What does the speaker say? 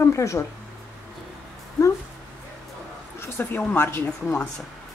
Împrejur. Da? Și o să fie o margine frumoasă.